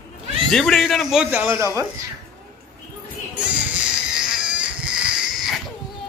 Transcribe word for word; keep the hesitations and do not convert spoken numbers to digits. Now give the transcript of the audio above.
જીબડી તને બહુ ચાલે છે હવે.